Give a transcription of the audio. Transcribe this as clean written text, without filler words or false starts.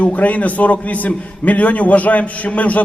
України 48 мільйонів вважаємо, що ми вже.